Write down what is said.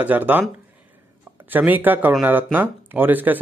Jordan, Chamika करुणारत्ना और इसके।